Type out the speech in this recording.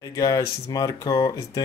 Hey guys, it's Marco. It's the